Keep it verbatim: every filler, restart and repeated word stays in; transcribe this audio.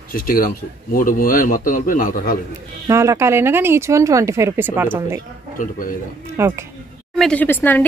Sixty grams మూడు మూడు మొత్తం కలిపి నాలుగు రకాలు ఇవి. నాలుగు రకాలైనా కానీ each one twenty five rupees పడుతుంది. Twenty five. Okay, అయితే చూపిస్తున్నానండి.